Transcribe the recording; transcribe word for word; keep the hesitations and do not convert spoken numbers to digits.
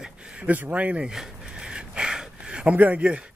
It's raining. I'm gonna get